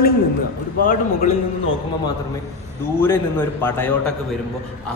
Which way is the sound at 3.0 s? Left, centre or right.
Centre.